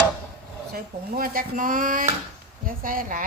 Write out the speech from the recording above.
ใส่ผงนัวจักหน้อยอย่าใส่หลาย